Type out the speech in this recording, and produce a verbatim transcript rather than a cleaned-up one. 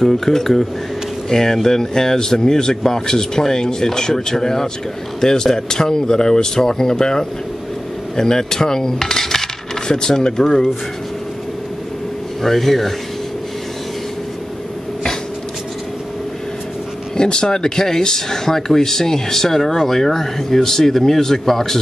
Cuckoo, and then as the music box is playing, it should turn out. There's that tongue that I was talking about, and that tongue fits in the groove right here. Inside the case, like we see said earlier, you'll see the music box is